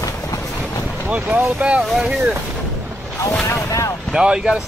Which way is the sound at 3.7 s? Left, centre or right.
Left.